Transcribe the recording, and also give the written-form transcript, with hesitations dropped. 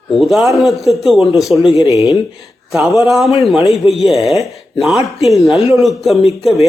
உதாரணத்துக்கு ஒன்று சொல்லுகிறேன். தவறாமல் மழை பெய்ய நாட்டில் நல்லொழுக்கம் மிக்க.